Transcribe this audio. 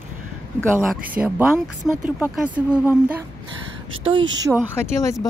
Галаксия Банк, смотрю, показываю вам, да? Что еще хотелось бы